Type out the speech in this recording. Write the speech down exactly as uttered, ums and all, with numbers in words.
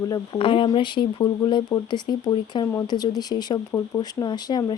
আর আমরা সেই ভুলগুলোই পড়তেছি। পরীক্ষার মধ্যে যদি সেই সব ভুল প্রশ্ন আসে, আমরা।